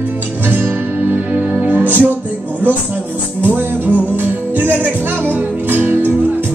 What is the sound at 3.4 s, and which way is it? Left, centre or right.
Music, right.